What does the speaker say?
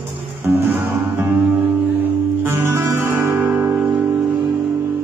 (no speech)